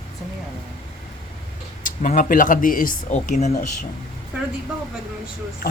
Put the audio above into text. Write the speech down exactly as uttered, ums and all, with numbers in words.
Saan yung ano? Mga pila ka D S okay na na siya. Pero di ba ko pwede mag-shoes?